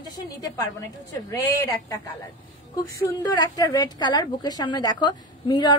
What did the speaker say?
নিতে পারবো না। এটা হচ্ছে রেড একটা কালার, খুব সুন্দর একটা রেড কালার। বুকের সামনে দেখো মিরর।